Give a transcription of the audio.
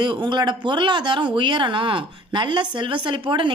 உங்களோட பொருளாதாரம் உயரணும், நல்ல செல்வ செழிப்போட.